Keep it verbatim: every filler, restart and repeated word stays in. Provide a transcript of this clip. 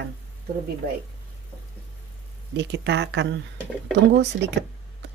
Itu lebih baik. Jadi kita akan tunggu sedikit.